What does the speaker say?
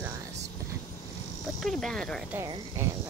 Not as bad, but pretty bad right there and.